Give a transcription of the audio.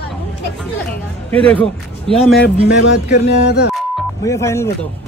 ये देखो यहाँ मैं बात करने आया था। भैया फाइनल बताओ।